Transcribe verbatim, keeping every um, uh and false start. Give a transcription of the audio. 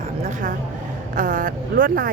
นะคะ เอ่อลวดลาย